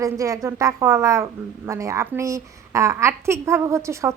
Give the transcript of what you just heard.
যে একজন টাকাওয়ালা, মানে আপনি আর্থিকভাবে হচ্ছে।